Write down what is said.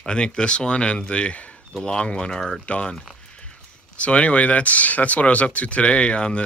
I think this one and the long one are done. So anyway, that's what I was up to today on